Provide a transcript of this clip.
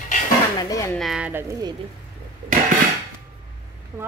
Xong là để dành đựng cái gì đi.